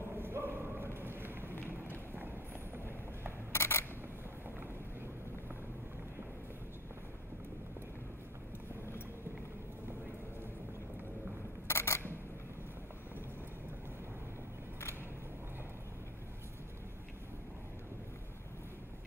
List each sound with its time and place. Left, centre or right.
0.1 s a sound: right
3.5 s camera: left
11.6 s camera: left